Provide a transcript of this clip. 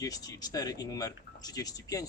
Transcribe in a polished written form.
34 i numer 35.